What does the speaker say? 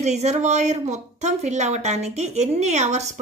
Reservoir మొత్తం fill అవ్వటానికి ఎన్ని అవర్స్?